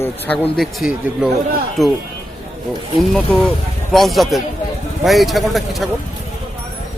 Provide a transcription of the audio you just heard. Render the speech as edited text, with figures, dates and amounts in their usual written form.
ছাগল দেখছি যেগুলো একটু উন্নত ক্রস জাতের। ভাই, এই ছাগলটা কি ছাগল?